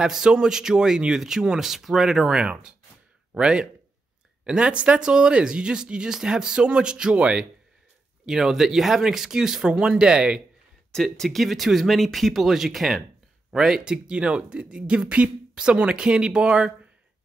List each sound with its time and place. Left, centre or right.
0.0 s speech: centre
8.3 s speech: centre
11.1 s speech: centre